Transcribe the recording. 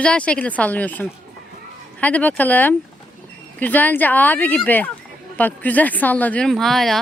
Güzel şekilde sallıyorsun. Hadi bakalım. Güzelce abi gibi. Bak güzel salla diyorum hala.